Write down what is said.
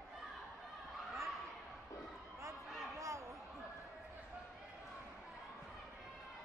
Baci mu glavu.